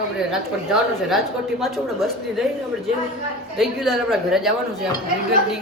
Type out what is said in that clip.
આપણે રાજકોટ જવાનું છે. રાજકોટથી પાછું આપણે બસની લઈને આપણે જે રેગ્યુલર આપણે ઘરે જવાનું છે. આપણે.